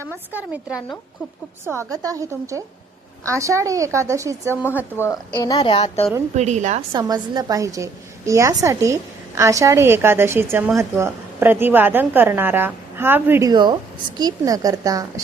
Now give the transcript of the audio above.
नमस्कार मित्रांनो, खूप खूप स्वागत आहे तुमचे. आषाढी एकादशीचं महत्त्व येणाऱ्या तरुण पिढीला समजलं पाहिजे, यासाठी आषाढी एकादशीचं महत्त्व प्रतिपादन करणारा हा व्हिडिओ स्किप न करता.